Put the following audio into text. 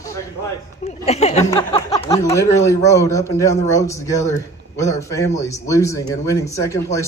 Second place. We literally rode up and down the roads together with our families, losing and winning second place.